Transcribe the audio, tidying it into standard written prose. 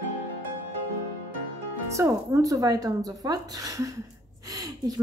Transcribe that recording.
So, und so weiter und so fort. Ich